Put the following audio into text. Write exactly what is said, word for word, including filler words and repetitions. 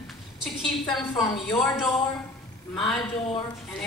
To keep them from your door, my door, and